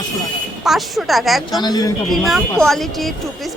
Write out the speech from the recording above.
500 টাকা, একদম প্রিমিয়াম কোয়ালিটির টু পিস।